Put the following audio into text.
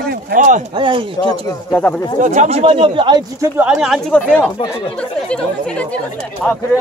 아니, 잠시만요. 아니, 비켜줘. 아니, 안 찍었어요. 아, 그래요?